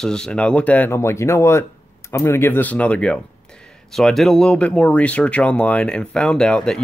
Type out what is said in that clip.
And I looked at it and I'm like, you know what? I'm going to give this another go. So I did a little bit more research online and found out that